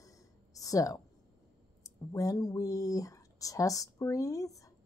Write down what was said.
So when we chest breathe,